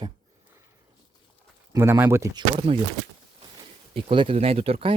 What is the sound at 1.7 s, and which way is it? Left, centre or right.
Speech, centre.